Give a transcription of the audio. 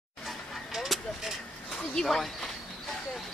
Иди, Давай.